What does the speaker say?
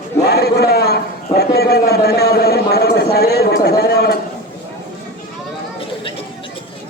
వారికి కూడా ప్రత్యేకంగా ధన్యవాదాలు. మరొకసారి ఒకసారి.